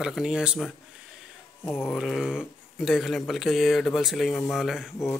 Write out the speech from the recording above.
फ़र्क नहीं है इसमें। और देख लें, बल्कि ये डबल सिलाई में माल है। और।